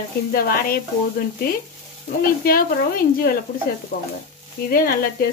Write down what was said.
எனக்கு இந்த வாடையே போதுன்ட்டு. உங்களுக்கு தேவைப்படுறவங்க இஞ்சி வெள்ளைப்பூடு சேர்த்துக்கோங்க. இதே நல்லா டேஸ்ட்.